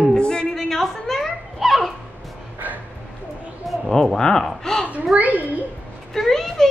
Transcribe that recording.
Is there anything else in there? Yes. Oh, wow. Three? Three.